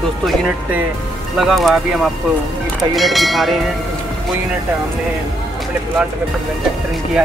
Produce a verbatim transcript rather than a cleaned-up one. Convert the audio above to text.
दोस्तों यूनिट लगा हुआ है, अभी हम आपको इसका यूनिट दिखा रहे हैं। वो यूनिट हमने अपने प्लांट में खुद मैन्युफैक्चरिंग किया।